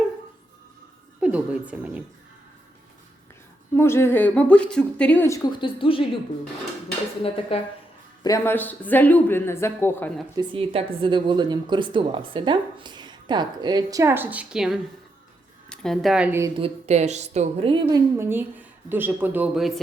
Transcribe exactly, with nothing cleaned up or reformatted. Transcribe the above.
Подобається мені. Може, мабуть, цю тарілочку хтось дуже любив. Бо щось вона така прямо аж залюблена, закохана, хтось її так з задоволенням користувався. Да? Так, е, чашечки далі йдуть теж сто гривень. Мені дуже подобається.